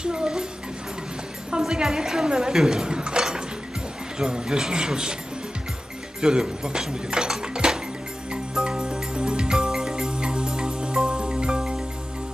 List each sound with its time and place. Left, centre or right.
0.0 s speech: centre
1.6 s speech: centre
6.2 s speech: centre
8.3 s music: centre